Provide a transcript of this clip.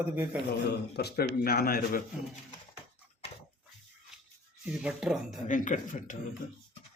ಅದು ಬೇಕಾಗುತ್ತೆ. ಹೌದು, ಪರ್ಸ್ಪೆಕ್ಟ್ ಜ್ಞಾನ ಇರಬೇಕು. ಇದು ಭಟ್ರ ಅಂತ. ವೆಂಕಟ್ ಭಟ್, ಹೌದು.